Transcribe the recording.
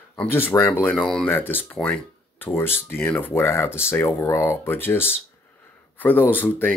I'm just rambling on at this point towards the end of what I have to say overall, but just for those who think